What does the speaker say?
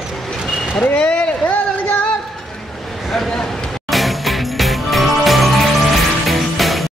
अरे। ए लड़का।